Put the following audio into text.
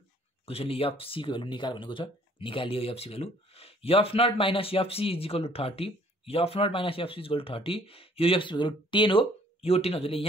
क्वेसनले एफसीको value निकाल भनेको छ, निकालियो FC value. F naught minus FC is equal to 30, F naught minus FC is equal to 30। यो FC value 10 हो, यो 10 हजुरले।